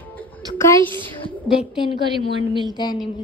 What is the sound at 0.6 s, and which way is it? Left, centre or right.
A woman's voice, centre.